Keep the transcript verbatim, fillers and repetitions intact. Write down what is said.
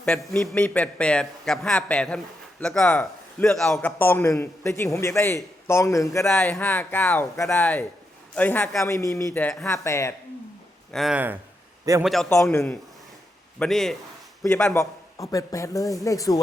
แปดมีมีแปดแปดกับห้าแปดท่านแล้วก็เลือกเอากับตองหนึ่งแต่จริงผมอยากได้ตองหนึ่งก็ได้ห้าเก้าก็ได้ เอ้ยห้าเก้าไม่มีมีแต่ห้าแปด อ่าเดี๋ยวผมจะเอาตองหนึ่ง บัดนี้ผู้ใหญ่บ้านบอกเอาแปดแปดเลยเลขสวย